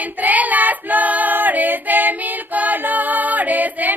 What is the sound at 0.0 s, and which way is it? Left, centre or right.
Child singing, right.